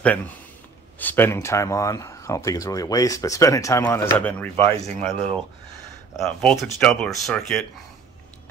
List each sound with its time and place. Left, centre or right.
0.0 s speech: centre
4.8 s speech: right
6.1 s speech: centre